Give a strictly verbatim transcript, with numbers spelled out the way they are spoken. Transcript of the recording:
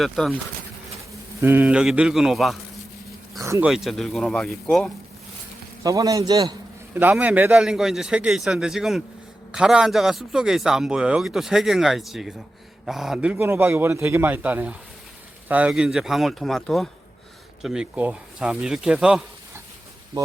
어떤 음 여기 늙은 호박 큰 거 있죠. 늙은 호박 있고, 저번에 이제 나무에 매달린 거 이제 세 개 있었는데 지금 가라앉아가 숲속에 있어 안 보여. 여기 또 세 개인가 있지. 그래서 야, 늙은 호박 이번에 되게 많이 따네요. 자, 여기 이제 방울토마토 좀 있고, 참 이렇게 해서.